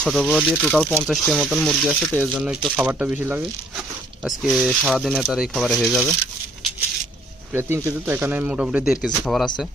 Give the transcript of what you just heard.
ছোটো বড় দিয়ে টোটাল 50টার মতন মুরগি আছে, তো এর জন্য একটু খাবারটা বেশি লাগে। আজকে সারাদিনে তার এই খাবারে হয়ে যাবে প্রায় 3 কেজি। তো এখানে মোটামুটি 1.5 কেজি খাবার আছে।